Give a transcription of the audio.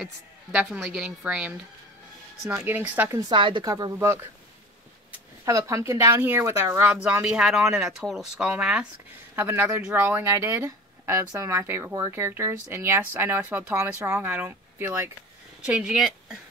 It's definitely getting framed. It's not getting stuck inside the cover of a book. Have a pumpkin down here with a Rob Zombie hat on and a total skull mask. Have another drawing I did of some of my favorite horror characters. And yes, I know I spelled Thomas wrong. I don't feel like changing it.